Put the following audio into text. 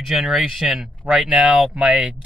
Generation right now. My